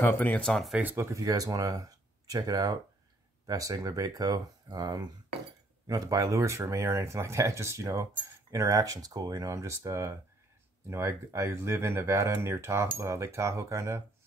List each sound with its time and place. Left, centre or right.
0.0 s speech: left
0.5 s speech: centre
0.9 s speech: right
5.9 s speech: right